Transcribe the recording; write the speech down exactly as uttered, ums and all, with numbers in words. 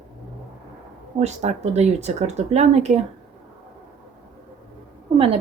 Ось так подаються картопляники. У мене